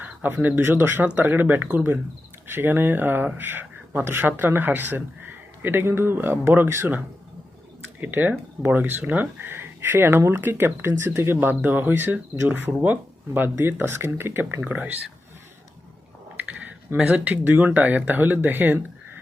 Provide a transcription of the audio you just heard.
আপনি 210 রান টার্গেটে ব্যাট করবেন, সেখানে মাত্র 7 রানে হারছেন, এটা কিন্তু বড় কিছু না, এটা বড় কিছু না। সেই এনামুলকে ক্যাপ্টেন্সি থেকে বাদ দেওয়া হয়েছে, জোরপূর্বক বাদ দিয়ে তাসকিনকে ক্যাপ্টেন করা হয়েছে ম্যাচের ঠিক 2 ঘন্টা আগে। তাহলে দেখেন।